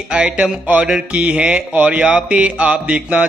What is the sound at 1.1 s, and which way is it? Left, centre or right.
Mantra, right.